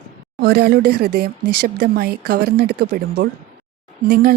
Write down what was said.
ഒരാളുടെ ഹൃദയം നിശബ്ദമായി കവർന്നെടുക്കപ്പെടുമ്പോൾ നിങ്ങൾ.